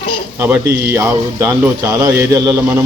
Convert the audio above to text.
కాబట్టి దానిలో చాలా ఏరియాలలో మనం.